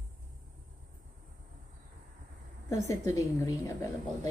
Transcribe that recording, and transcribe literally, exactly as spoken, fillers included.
Tapos ito din yung ring available.